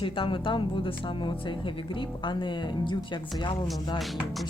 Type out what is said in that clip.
І там, і там буде саме оцей Heavy Grip, а не Nude, як заявлено, да, і ось.